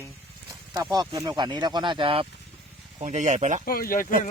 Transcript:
ถ้าพ่อเกินไปกว่านี้แล้วก็น่าจะ คงจะใหญ่ไปละ ใหญ่เกิน